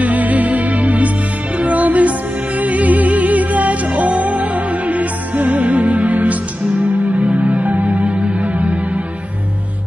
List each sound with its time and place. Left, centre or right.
0.0 s music: right